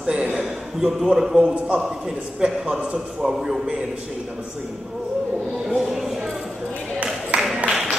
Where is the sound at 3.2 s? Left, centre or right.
Centre.